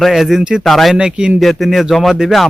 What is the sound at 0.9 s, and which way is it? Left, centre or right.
Speech, centre.